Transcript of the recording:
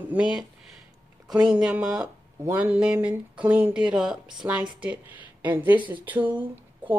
Mint, clean them up. 1 lemon, cleaned it up, sliced it. And this is 2